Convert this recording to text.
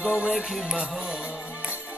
Go breaking my heart.